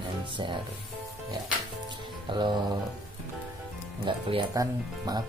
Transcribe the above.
and share ya. Kalau nggak kelihatan maaf.